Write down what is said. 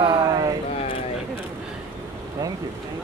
Bye. Thank you.